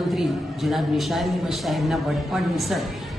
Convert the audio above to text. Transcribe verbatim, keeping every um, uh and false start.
મંત્રી જનાબ નિસાર અહેમદ સાહેબના વડપણ હેઠળ.